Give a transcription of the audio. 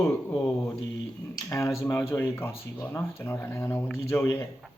ဟိုဒီနိုင်ငံတော်စီမံအုပ်ချုပ်ရေးကောင်စီပေါ့နော်ကျွန်တော်ဒါနိုင်ငံတော်ဝန်ကြီးချုပ်ရဲ့